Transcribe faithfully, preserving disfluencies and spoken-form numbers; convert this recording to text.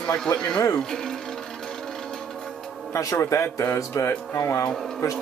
Like, let me move. Not sure what that does, but oh well. Push.